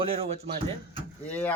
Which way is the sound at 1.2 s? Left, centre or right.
Centre.